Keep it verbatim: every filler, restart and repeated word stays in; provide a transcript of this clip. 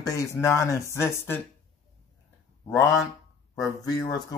Bay's non-existent. Ron Rivera's going.